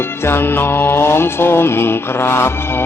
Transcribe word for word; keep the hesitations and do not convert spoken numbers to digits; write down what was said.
จะน้อมก้มกราบขอ